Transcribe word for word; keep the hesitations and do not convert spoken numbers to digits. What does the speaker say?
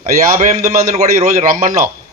ఆ యాభై ఎనిమిది మందిని కూడా ఈరోజు రమ్మన్నాం.